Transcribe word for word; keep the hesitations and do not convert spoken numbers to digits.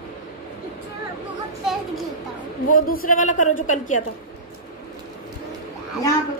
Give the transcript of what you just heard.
बहुत तेज गिरता हूँ। वो दूसरे वाला करो जो कल किया था। यहाँ।